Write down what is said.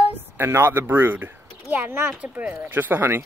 And not the brood. Yeah, not the brood. Just the honey.